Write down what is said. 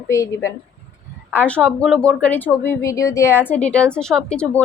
পেয়ে দিবেন। আর সবগুলো বোরকারই ছবি ভিডিও দেওয়া আছে, ডিটেলসে সব কিছু।